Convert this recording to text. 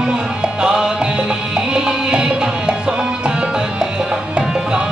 मुक्ता करी, कैसो जतन।